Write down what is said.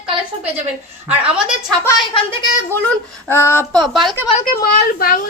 Collection পেয়ে যাবেন। আর আমাদের ছাপা এখান থেকে বলুন, বালকে বালকে মাল বাংলা।